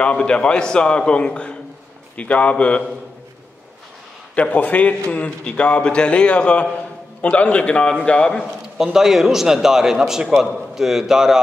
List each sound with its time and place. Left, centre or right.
0.0 s a man's voice: left
4.4 s a man's voice: left
8.7 s a man's voice: centre